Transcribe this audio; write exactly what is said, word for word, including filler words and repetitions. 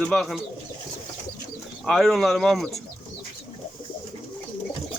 Bakın. Ayır onları Mahmut.